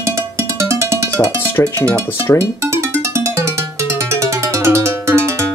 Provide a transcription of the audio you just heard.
Start stretching out the string.